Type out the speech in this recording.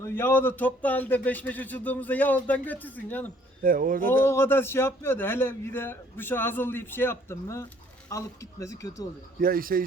Yavru toplu halde 5-5 uçurduğumuzda yavrudan götürsün canım. He, orada da O kadar şey yapmıyor da hele bir de kuşu hazırlayıp şey yaptım mı alıp gitmesi kötü oluyor. Ya işte.